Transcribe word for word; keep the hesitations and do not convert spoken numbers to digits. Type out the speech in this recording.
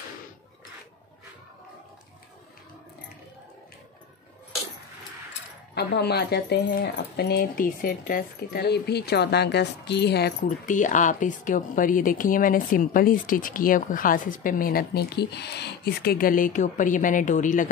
अब हम आ जाते हैं अपने तीसरे ड्रेस की तरफ। ये भी चौदह अगस्त की है कुर्ती। आप इसके ऊपर ये देखिए, मैंने सिंपल ही स्टिच किया है, कोई ख़ास इस पर मेहनत नहीं की। इसके गले के ऊपर ये मैंने डोरी लगा।